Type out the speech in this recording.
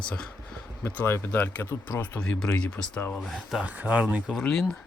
Металеві педальки, а тут просто в гібриді поставили. Так, гарний ковролін.